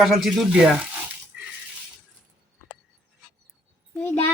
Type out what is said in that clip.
আনছি দুধ দিয়া।